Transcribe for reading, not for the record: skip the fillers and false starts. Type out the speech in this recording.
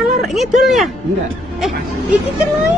Lor ngidul ya? Enggak. Iki.